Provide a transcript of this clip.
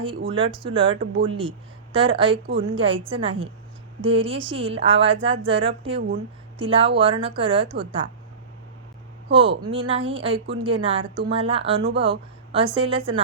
उलटसुलट बोलली तर ऐकून घ्यायचं नाही. धैर्यशील आवाजात जरब ठेवून तिला वॉर्न करत होता. हो, मी नाही ऐकून घेणार. तुम्हाला अनुभव असेलच ना?